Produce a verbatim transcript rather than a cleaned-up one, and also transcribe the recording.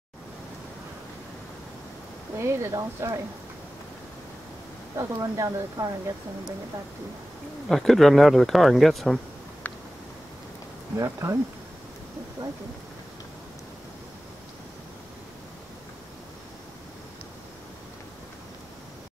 We ate it all, sorry. I'll go run down to the car and get some and bring it back to you. I could run down to the car and get some. Nap time? Looks like it.